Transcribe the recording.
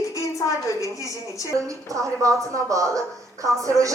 Genital bölgenin hijyeni için tahribatına bağlı kanserojen.